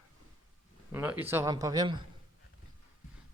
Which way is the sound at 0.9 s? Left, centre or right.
Centre.